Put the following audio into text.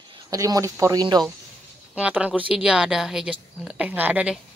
Ada di modif power window. Pengaturan kursi dia ada adjust, nggak ada deh.